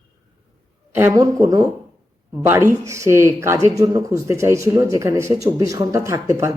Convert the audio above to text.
এমন কোনো বাড়ি সে কাজের জন্য খুঁজতে চাইছিল যেখানে সে 24 ঘন্টা থাকতে পারবে।